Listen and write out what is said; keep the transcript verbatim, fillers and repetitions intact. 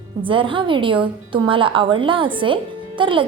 जर हा व्हिडिओ तुम्हाला आवडला असेल तर लगेच.